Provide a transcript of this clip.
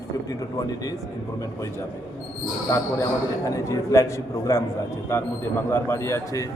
15 to 20 days improvement হয়ে যাবে। তারপরে আমাদের এখানে যে ফ্ল্যাগশিপ প্রোগ্রামস আছে, তার মধ্যে বাংলার বাড়ি আছে।